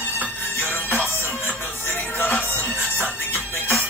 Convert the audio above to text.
Yarım kalsın, gözlerin kararsın. Sen de gitmek.